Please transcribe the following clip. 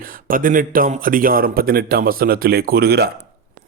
18ஆம் அதிகாரம் 18ஆம் வசனத்திலே கூறுகிறார்.